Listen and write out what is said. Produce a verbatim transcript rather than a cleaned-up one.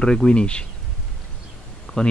Requinici. Con